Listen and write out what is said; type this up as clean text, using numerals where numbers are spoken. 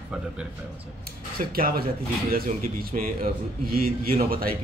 Further verify हो जाए। Sir, क्या वजह थी जिस वजह से उनके बीच में ये नौबत आई?